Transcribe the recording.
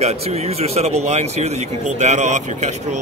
Got two user settable lines here that you can pull data off your Kestrel